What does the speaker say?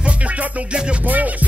Fucking stop, don't give your balls.